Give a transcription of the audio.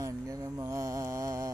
Yan ang mga